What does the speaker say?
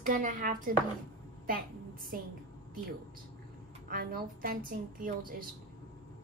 Gonna have to be fencing fields. I know fencing fields is.